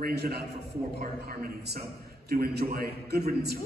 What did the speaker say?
Arranged it out for four-part harmony, so do enjoy Good Riddance.